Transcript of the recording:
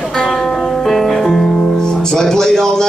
So I played all night.